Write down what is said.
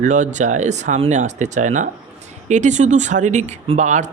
লজ্জায় সামনে আসতে চায় না। এটি শুধু শারীরিক বা।